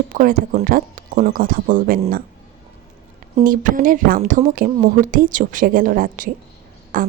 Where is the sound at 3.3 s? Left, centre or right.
Right.